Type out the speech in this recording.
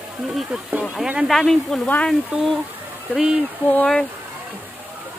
Iniikot ko. Ayan, ang daming pool. 1, 2, 3, 4.